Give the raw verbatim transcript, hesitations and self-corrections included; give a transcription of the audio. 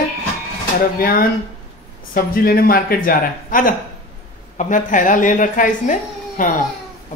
और अव्यान सब्जी लेने मार्केट जा रहा है। आजा, अपना थैला ले रखा है इसने। हाँ।